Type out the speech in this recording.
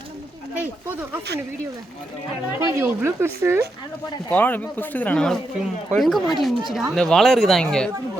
ஏய் போதும், ஆஃப் பண்ணு வீடியோவை. ஐயோ, எவ்வளோ பெருசு. பரவாயில்ல, போய் புடிச்சிட்டுக்கிறான். போயிட்டு எங்க மாட்டி இருந்துச்சுடா? இந்த வலை இருக்குதா இங்கே?